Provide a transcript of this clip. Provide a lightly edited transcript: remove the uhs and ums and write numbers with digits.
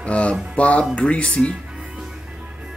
Bob Griese.